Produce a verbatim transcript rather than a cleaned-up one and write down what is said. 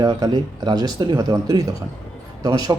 কালে রাজস্থলী হতে অন্তর্হিত হন। তখন।